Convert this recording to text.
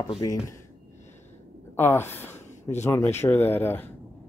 Bean off. We just want to make sure that